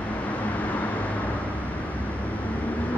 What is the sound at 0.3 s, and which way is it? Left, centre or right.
Vehicle, left.